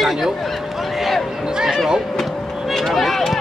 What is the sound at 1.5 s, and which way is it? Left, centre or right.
Speech, centre.